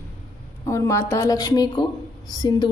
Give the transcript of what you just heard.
और माता लक्ष्मी को सिंदूर।